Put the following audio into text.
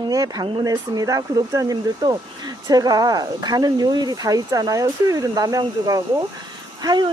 방문했습니다. 구독자님들도 제가 가는 요일이 다 있잖아요. 수요일은 남양주 가고 화요일.